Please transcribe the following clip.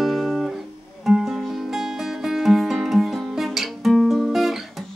(no speech)